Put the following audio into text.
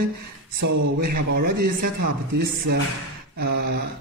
So we have already set up this.